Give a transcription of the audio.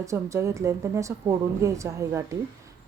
चमचा घेतला आणि त्यांनी अशा फोडून घ्यायच्या आहे गाठी.